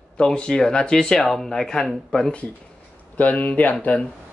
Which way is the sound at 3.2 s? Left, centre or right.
Left.